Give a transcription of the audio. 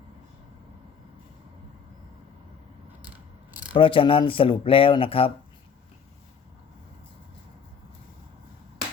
เพราะฉะนั้นสรุปแล้วนะครับ